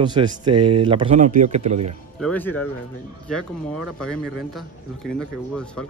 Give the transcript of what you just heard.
Entonces, la persona me pidió que te lo diga. Le voy a decir algo, jefe. Ya como ahora pagué mi renta, los 500 que hubo desfalco.